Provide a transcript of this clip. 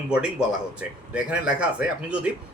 Onboarding বলা হচ্ছে। তো এখানে লেখা আছে আপনি যদি